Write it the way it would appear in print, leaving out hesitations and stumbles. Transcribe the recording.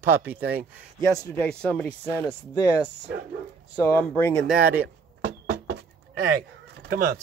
Puppy thing. Yesterday somebody sent us this, so I'm bringing that in. Hey, come on.